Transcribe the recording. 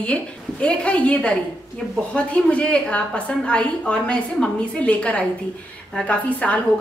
ये एक है ये दरी, ये बहुत ही मुझे पसंद आई और मैं इसे मम्मी से लेकर आई थी, काफ़ी साल हो।